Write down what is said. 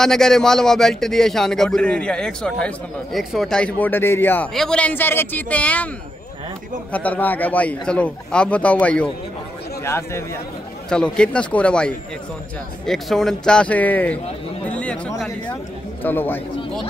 नगर Malwa belt दिए शान गबरू। Area 128 number. 128 border area. ये बुलंदशहर के चीते हैं हम। खतरनाक है भाई। चलो आप बताओ भाई हो। चलो कितना स्कोर है भाई? 149 है। दिल्ली 140। चलो भाई।